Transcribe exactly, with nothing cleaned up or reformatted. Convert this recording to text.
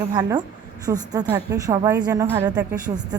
ভালো, সুস্থ থাকে, সবাই যেন ভালো থাকে, সুস্থ।